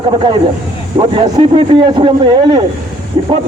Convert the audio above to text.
ಬೇಕಾಗಿದೆ. ಇವತ್ತು SCP TSP ಅಂತ ಹೇಳಿ 20.